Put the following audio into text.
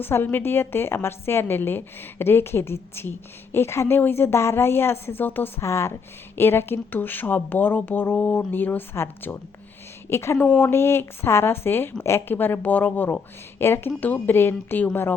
Social মিডিয়াতে আমার চ্যানেলে রেখে দিচ্ছি। এখানে ওই যে দাঁড়াইয়া আছে যত স্যার, এরা কিন্তু সব বড় বড় নিউরোসার্জন। এখানে অনেক স্যার আছে একেবারে বড় বড়, এরা কিন্তু ব্রেন টিউমার।